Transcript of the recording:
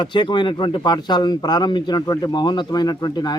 ప్రత్యేకమైనటువంటి పాఠశాలను ప్రారంభించినటువంటి మహోన్నతమైనటువంటి నాయకుడు.